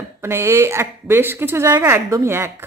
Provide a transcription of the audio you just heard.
মানে এক বেশ কিছু জায়গা একদমই এক।